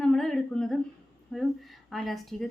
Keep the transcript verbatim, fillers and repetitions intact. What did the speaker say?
നമ്മൾ എടുക്കുന്നത് ഒരു അലാസ്റ്റിക്.